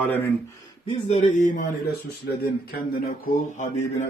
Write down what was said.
Alemin. Bizleri iman ile süsledin, kendine kul, Habibine.